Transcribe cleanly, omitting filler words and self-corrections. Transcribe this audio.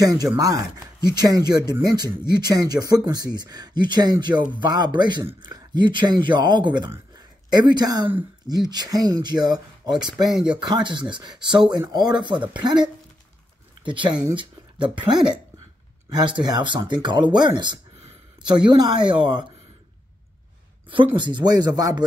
Change your mind. You change your dimension. You change your frequencies. You change your vibration. You change your algorithm. Every time you change your or expand your consciousness. So in order for the planet to change, the planet has to have something called awareness. So you and I are frequencies, waves of vibration.